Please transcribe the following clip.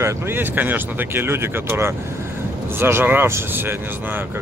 Ну, есть, конечно, такие люди, которые зажравшиеся, я не знаю, как.